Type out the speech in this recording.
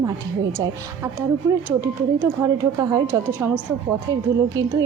মাটি হয়ে যায়। আর তার উপরে চটি পরেই তো ঘরে ঢোকা হয়, যত সমস্ত পথের ধুলো কিন্তু।